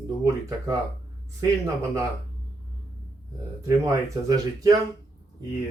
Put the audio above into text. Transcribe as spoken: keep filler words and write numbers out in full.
Доволі така сильна, вона е, тримається за життя. І